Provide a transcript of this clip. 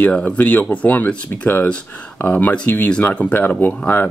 Video performance because my TV is not compatible.